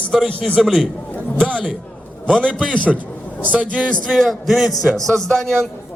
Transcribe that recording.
Історичній землі. Далі вони пишуть: содействие, дивіться, создание.